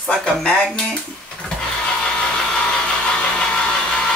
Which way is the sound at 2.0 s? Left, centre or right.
Centre.